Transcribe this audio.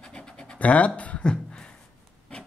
Hep.